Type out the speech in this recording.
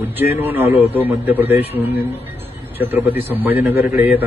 उज्जैनहून आलो होतो, मध्य प्रदेशहून छत्रपती संभाजीनगरकडे येत.